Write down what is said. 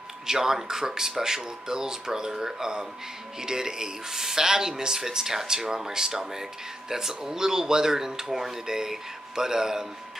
John Crook Special, Bill's brother. He did a fatty Misfits tattoo on my stomach that's a little weathered and torn today, but.